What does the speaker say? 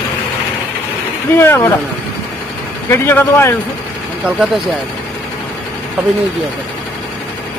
नहीं होया थुआढ़ा? केह्ड़ी जगह तो आए तुस? हम कलकत्ता से आए थे, अभी नहीं किया सर।